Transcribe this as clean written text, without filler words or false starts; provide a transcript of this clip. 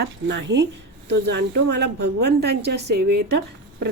नाही. तो जाणतो मला भगवंतांच्या सेवेत.